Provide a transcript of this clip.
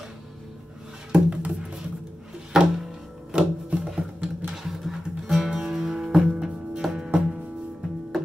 (no speech)